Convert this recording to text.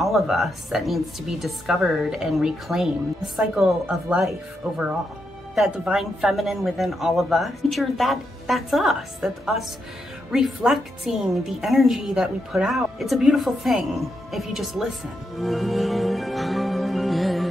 All of us that needs to be discovered and reclaimed. The cycle of life overall. That divine feminine within all of us, nature, that's us. That's us reflecting the energy that we put out. It's a beautiful thing if you just listen.